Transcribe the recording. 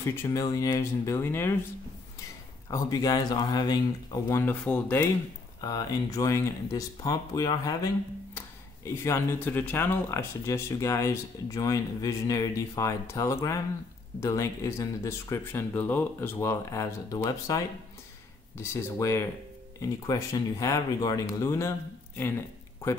Future millionaires and billionaires. I hope you guys are having a wonderful day, enjoying this pump we are having. If you are new to the channel, I suggest you guys join Visionary DeFi Telegram. The link is in the description below, as well as the website. This is where any question you have regarding Luna and crypto.